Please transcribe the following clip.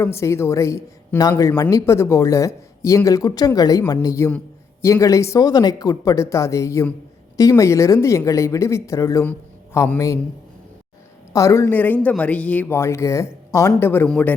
செய்தோரை நாங்கள் மன்னிப்பது போல எங்கள் குற்றங்களை மன்னியும். எங்களை சோதனைக்கு உட்படுத்தாதேயும், தீமையிலிருந்து எங்களை விடுவித்தருளும். ஆமேன். அருள் நிறைந்த மரியே வாழ்க, ஆண்டவர் உம்முடனே.